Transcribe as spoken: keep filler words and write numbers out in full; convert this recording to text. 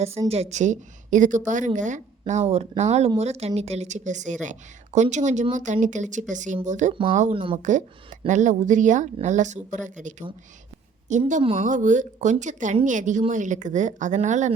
பிசைஞ்சாச்சு. இதுக்கு பாருங்கள், நான் ஒரு நாலு முறை தண்ணி தெளித்து பிசைகிறேன். கொஞ்சம் கொஞ்சமாக தண்ணி தெளித்து பிசையும் போது மாவு நமக்கு நல்ல உதிரியாக நல்லா சூப்பராக கிடைக்கும். இந்த மாவு கொஞ்சம் தண்ணி அதிகமாக இழுக்குது, அதனால்.